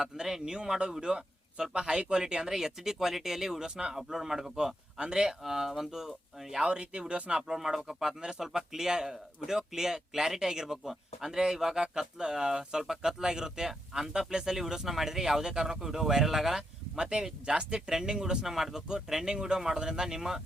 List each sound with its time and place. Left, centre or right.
0.0 s speech: centre
5.4 s speech: centre
6.7 s speech: right
7.3 s speech: centre
16.9 s speech: centre